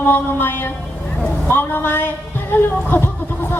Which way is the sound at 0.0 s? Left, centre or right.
Left.